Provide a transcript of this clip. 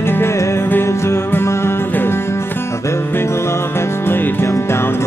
He carries a reminder of every glove that's laid him down.